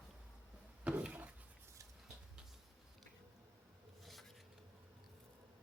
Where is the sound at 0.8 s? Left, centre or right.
Centre.